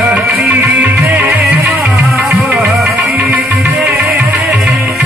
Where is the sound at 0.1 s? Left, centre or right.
Right.